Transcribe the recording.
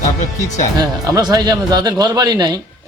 আপনি কি চান? হ্যাঁ, আমরা চাই যে আমরা যাদের ঘর বাড়ি নাই।